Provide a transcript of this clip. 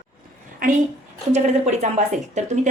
आणि तुमच्याकडे जर पडीचा आंबा असेल तर तुम्ही